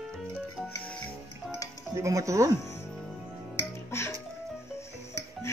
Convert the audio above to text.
Di ba maturon?